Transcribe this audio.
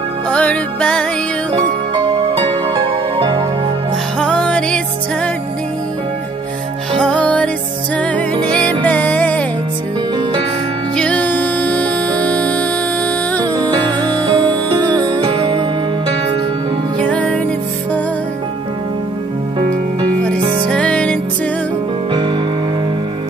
What about you? My heart is turning back to you. Yearning for what it's turning to.